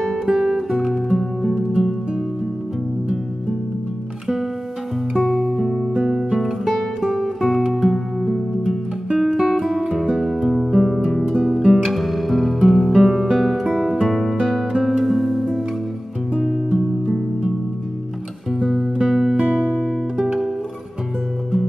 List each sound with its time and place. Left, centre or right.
0.3 s music: centre
0.9 s music: centre
1.5 s music: centre
5.2 s music: centre
11.6 s music: centre
11.9 s music: centre
18.9 s music: centre